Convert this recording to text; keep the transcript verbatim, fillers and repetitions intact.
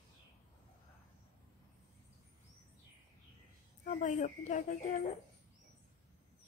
A barriga pro Tata.